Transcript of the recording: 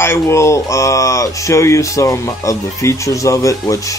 I will show you some of the features of it, which